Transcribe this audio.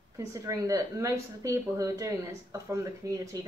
Considering that most of the people who are doing this are from the community.